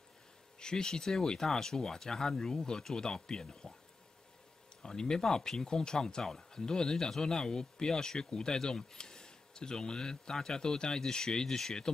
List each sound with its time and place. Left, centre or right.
0.6 s speech: centre
4.8 s speech: centre